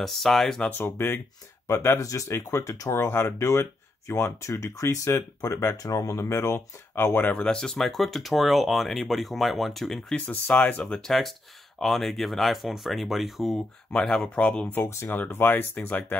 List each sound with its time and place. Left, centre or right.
0.0 s speech: centre
0.6 s speech: left
0.9 s speech: left
2.0 s speech: left
6.1 s speech: left
7.3 s speech: centre
10.1 s speech: left
10.8 s speech: centre
13.9 s speech: centre
15.0 s speech: left